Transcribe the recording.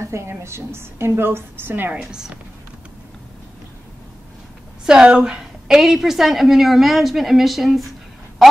Methane emissions in both scenarios. So 80% of manure management emissions.